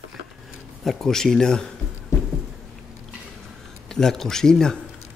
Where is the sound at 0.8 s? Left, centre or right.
Centre.